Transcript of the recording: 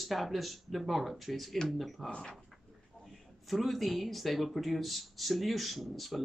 Establish laboratories in the park. Through these, they will produce solutions for